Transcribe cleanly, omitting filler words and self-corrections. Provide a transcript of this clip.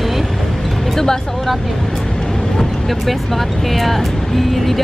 Itu bakso uratnya the best banget, kayak di lidah.